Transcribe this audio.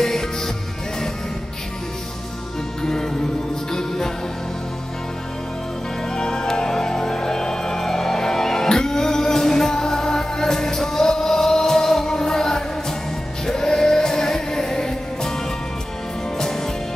And kiss the girls goodnight. Good night, it's all right, Jane.